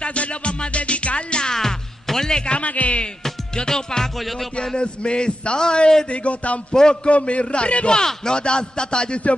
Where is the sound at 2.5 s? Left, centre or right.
Left.